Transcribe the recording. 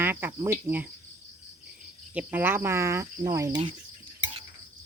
กลับมืดไง เก็บมะระมาหน่อยนะ